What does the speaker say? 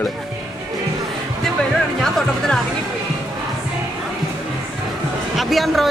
ഇത് ബലൂണാണ്, ഞാൻ തൊട്ടപ്പത്തിന് അടങ്ങിപ്പോയി. അഭിയാൻ.